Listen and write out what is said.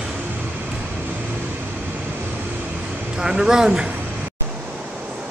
Time to run.